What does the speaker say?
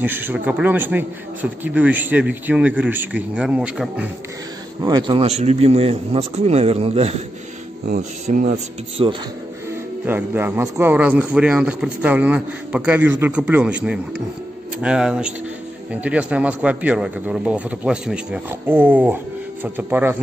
Широкопленочный с откидывающейся объективной крышечкой. Гармошка. Ну, это наши любимые Москвы, наверное, да? Вот, 17500. Так, да, Москва в разных вариантах представлена. Пока вижу только пленочные. Значит, интересная Москва первая, которая была фотопластиночная. О, фотоаппарат.